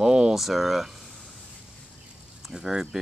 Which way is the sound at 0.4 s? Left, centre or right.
Centre.